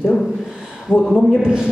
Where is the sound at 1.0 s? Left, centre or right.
Centre.